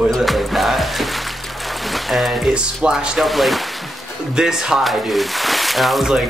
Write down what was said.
Toilet like that, and it splashed up like this high, dude. And I was like,